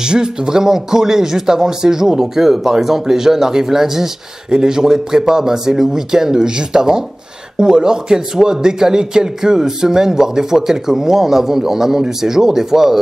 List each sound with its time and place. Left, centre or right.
0.0 s speech: centre